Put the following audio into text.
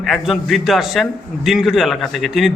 একজন বৃদ্ধ আসছেন দিনগেটু এলাকা থেকে, তিনি।